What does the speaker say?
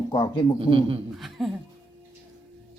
กอกที่มักหุ่ง